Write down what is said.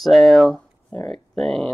Sale, Eric Thane.